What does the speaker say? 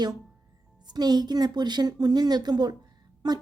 സ്നേഹിക്കുന്ന പുരുഷൻ മുന്നിൽ നിൽക്കുമ്പോൾ.